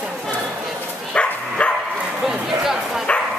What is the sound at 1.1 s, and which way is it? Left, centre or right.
Bow-wow, centre.